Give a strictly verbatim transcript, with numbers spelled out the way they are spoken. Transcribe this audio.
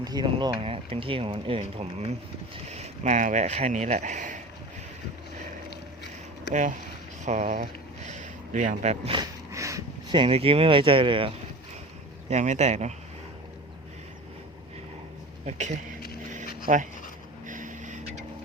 ที่โล่งๆเนี้ยเป็นที่ของคนอื่นผม มาแวะแค่นี้แหละ เออขอ ดูอย่างแบบ เสียงเมื่อกี้ไม่ไว้ใจเลยอะ ยังไม่แตกเนาะ โอเค ไป